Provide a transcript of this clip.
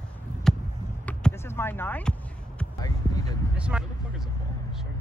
This is my 9. I need to. This is my. Where the fuck is the ball? I'm so.